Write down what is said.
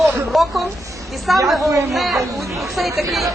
Новим роком. І саме головне у цей такий.